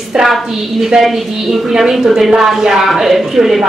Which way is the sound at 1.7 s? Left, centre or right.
Centre.